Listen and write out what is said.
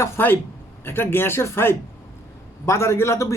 Pipe, একটা গ্যাসের pipe বাজারে গেলে হয়তো।